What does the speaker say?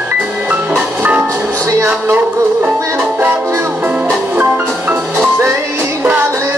Can't you see I'm no good without you? Sing my little.